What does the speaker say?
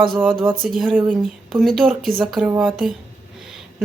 Показувала 20 гривень помідорки закривати.